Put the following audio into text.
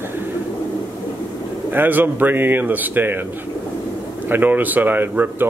As I'm bringing in the stand, I noticed that I had ripped